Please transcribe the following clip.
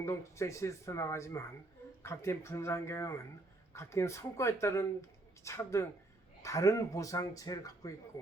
공동측정 시스템 나가지만 각 팀 분산경영은 각 팀 성과에 따른 차등 다른 보상체를 갖고 있고.